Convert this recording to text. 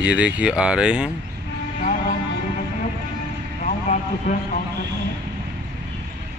ये देखिए आ रहे हैं।